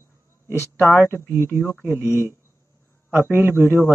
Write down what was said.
Start video के लिए appeal video.